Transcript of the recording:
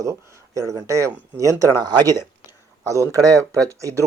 ಅದು 2 ಗಂಟೆ ನಿಯಂತ್ರಣ ಆಗಿದೆ. ಅದು ಒಂದು ಕಡೆ ಇದ್ದರೂ.